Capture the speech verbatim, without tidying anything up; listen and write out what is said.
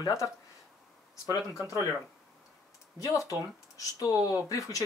С полетным контроллером. Дело в том, что при включении